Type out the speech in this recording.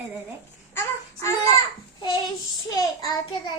Ederek. Ama şey arkadaşlar.